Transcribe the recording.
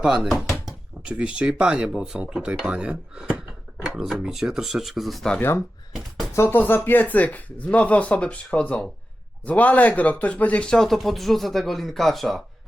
Pany. Oczywiście i panie, bo są tutaj panie. Rozumicie? Troszeczkę zostawiam. Co to za piecyk? Nowe osoby przychodzą. Z Allegro. Ktoś będzie chciał, to podrzucę tego linkacza.